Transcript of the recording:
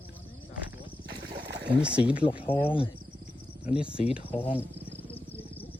อันนี้สีทอง อันนี้สีทอง